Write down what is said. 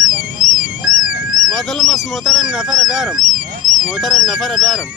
ما دلم از موترم نفر بیارم، موترم نفر بیارم.